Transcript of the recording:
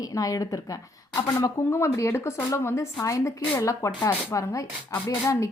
நான் எடுத்திருக்கேன். அப்போ நம்ம குங்குமம் இப்படி எடுக்க சொல்ல வந்து சாய்ந்து கீழே எல்லாம் கொட்டாது பாருங்கள், அப்படியே தான்.